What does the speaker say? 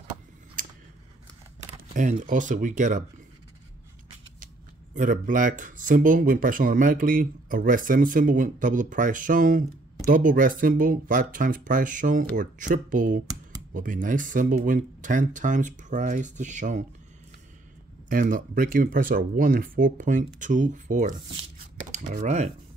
And also we get a black symbol, win price shown automatically, a red 7 symbol, win double the price shown, double red symbol, 5 times price shown, or triple will be nice symbol, win 10 times price to shown. And the break-even price are 1 and 4.24. All right.